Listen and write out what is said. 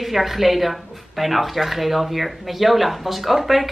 7 jaar geleden, of bijna 8 jaar geleden alweer, met Jola was ik ook bij de